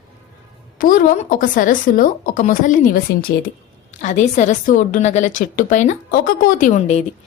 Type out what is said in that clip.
పూర్వం ఒక సరస్సులో ఒక మొసలి నివసించేది. అదే సరస్సు ఒడ్డున గల చెట్టుపైన ఒక కోతి ఉండేది.